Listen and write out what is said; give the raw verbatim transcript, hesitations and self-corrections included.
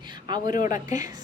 അവരോടൊക്കെ.